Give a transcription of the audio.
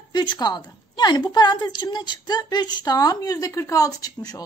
3 kaldı. Yani bu parantez içinde ne çıktı? 3 tam %46 çıkmış oldu.